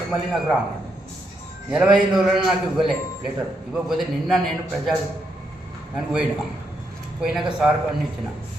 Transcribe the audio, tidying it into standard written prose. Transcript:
మళ్ళీ నాకు రా అన్నాడు. 45 రోజులలో నాకు ఇవ్వలే లెటర్. ఇవ్వకపోతే నిన్న నేను ప్రజా దానికి పోయినాక సార్కు అన్ని ఇచ్చిన.